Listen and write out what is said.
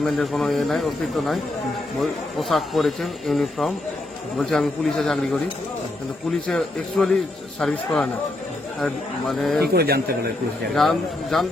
গভর্নমেন্টের কোনো ইয়ে নাই, অস্তিত্ব নাই। পোশাক পরেছে, ইউনিফর্ম, বলছে আমি পুলিশে চাকরি করি, কিন্তু পুলিশে অ্যাকচুয়ালি সার্ভিস করে না। আর মানে কি করে জানতে পারলে পুলিশ? জানতে।